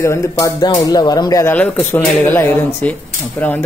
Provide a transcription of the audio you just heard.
இதை வந்து பார்த்து தான் உள்ளே வர முடியாத அளவுக்கு சூழ்நிலைகள்லாம் இருந்துச்சு. அப்புறம் வந்து.